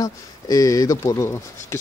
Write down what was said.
E dopo lo